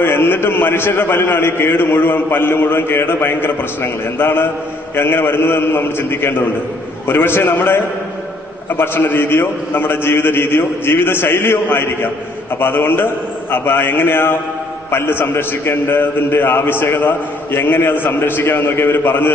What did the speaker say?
എന്നിട്ടും മനുഷ്യരുടെ പല്ലിനാണ് ഈ കേട് മുഴുവൻ, പല്ല് മുഴുവൻ കേട്, ഭയങ്കര പ്രശ്നങ്ങൾ. എന്താണ് എങ്ങനെ വരുന്നതെന്ന് നമ്മൾ ചിന്തിക്കേണ്ടതുണ്ട്. ഒരുപക്ഷെ നമ്മുടെ ഭക്ഷണ രീതിയോ നമ്മുടെ ജീവിത രീതിയോ ജീവിത ശൈലിയോ ആയിരിക്കാം. അപ്പൊ അതുകൊണ്ട് എങ്ങനെയാ പല്ല് സംരക്ഷിക്കേണ്ടതിന്റെ ആവശ്യകത, എങ്ങനെ അത് സംരക്ഷിക്കാമെന്നൊക്കെ ഇവർ പറഞ്ഞു.